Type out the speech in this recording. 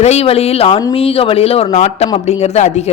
இறை வழியில் ஆன்மீக வழியில் ஒரு நாட்டம் அப்படிங்கிறது.